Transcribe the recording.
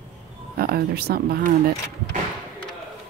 Uh-oh, there's something behind it.